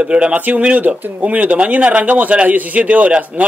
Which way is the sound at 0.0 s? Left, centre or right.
Right.